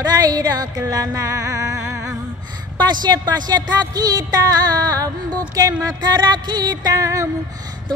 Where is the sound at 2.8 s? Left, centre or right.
Right.